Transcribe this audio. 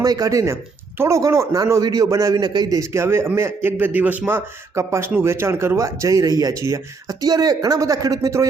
કાઢીને થોડો ઘણો નાનો વિડીયો બનાવીને કહી દઈશ કે હવે અમે એક બે દિવસમાં કપાસનું વેચાણ કરવા જઈ રહ્યા છીએ. અત્યારે ઘણા બધા ખેડૂત મિત્રો.